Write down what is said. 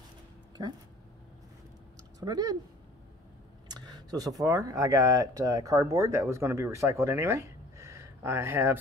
Okay, that's what I did. So far I got cardboard that was going to be recycled anyway. I have